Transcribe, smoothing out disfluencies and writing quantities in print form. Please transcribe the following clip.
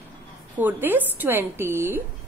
For this 20,